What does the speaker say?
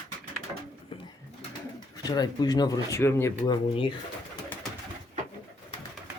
Wczoraj późno wróciłem, nie byłem u nich.